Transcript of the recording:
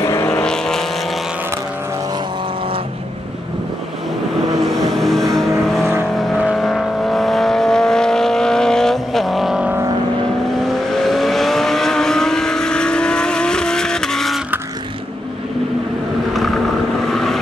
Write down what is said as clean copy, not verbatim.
(no speech)